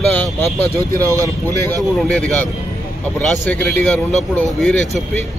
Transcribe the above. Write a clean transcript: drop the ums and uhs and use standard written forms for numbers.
మహాత్మా జ్యోతిరావు గారు పూలే గారు కూడా ఉండేది కాదు. అప్పుడు రాజశేఖర రెడ్డి గారు ఉన్నప్పుడు వీరే చెప్పి.